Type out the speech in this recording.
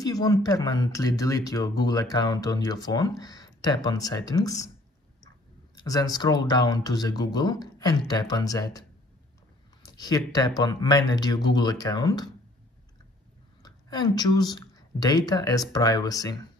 If you want permanently delete your Google account on your phone, tap on Settings, then scroll down to the Google and tap on that. Here tap on Manage your Google account and choose Data as Privacy.